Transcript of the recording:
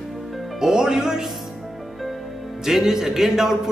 All yours? Jane is again doubtful.